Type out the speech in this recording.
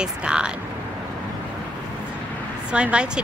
Praise God. So I invite you